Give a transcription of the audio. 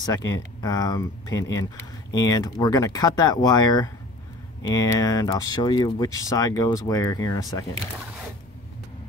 Second pin in. And we're going to cut that wire, and I'll show you which side goes where here in a second.